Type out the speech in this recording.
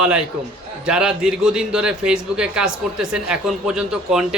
আলাইকুম। যারা দীর্ঘদিন ধরে ফেসবুকে কাজ করতেছেন, এখন পর্যন্ত কন্টেন্ট